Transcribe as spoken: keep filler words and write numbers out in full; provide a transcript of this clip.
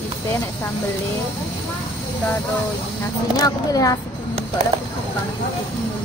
Isi nek sambele karo nasinya aku pilih nasi kuning soalnya aku suka nasi kuning.